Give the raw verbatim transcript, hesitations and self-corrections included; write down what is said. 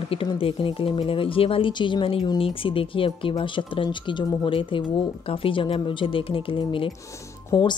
Market में देखने के लिए मिलेगा। ये वाली चीज़ मैंने यूनिक सी देखी है अब की बार, शतरंज की जो मोहरे थे वो काफ़ी जगह मुझे देखने के लिए मिले। हॉर्स।